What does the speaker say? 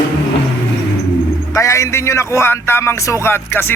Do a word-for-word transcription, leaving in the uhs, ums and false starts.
Kaya hindi nyo nakuha ang tamang sukat kasi.